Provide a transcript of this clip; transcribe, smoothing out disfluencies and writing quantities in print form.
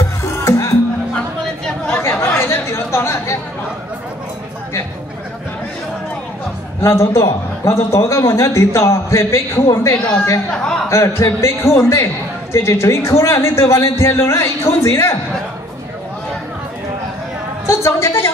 Ok, nhớ tiền to đó, ok. Lòng tổng tổ có một nhớ tí to, thầy bé khu ổn định rồi, ok. Thầy bé khu ổn định, chỉ chú ý khu đó, đi từ Valentine luôn đó, ít khu gì đó. Tôi giống như cái.